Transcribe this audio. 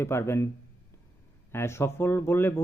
পারবেন। সফল বললে।